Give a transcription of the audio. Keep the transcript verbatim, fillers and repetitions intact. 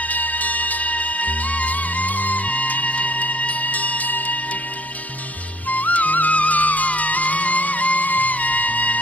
(no speech)